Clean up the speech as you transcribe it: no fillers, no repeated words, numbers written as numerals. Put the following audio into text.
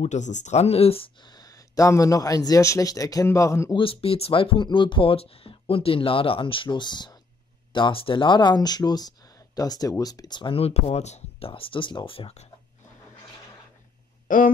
Gut, dass es dran ist. Da haben wir noch einen sehr schlecht erkennbaren USB 2.0 Port und den Ladeanschluss. Da ist der Ladeanschluss, da ist der USB 2.0 Port, da ist das Laufwerk.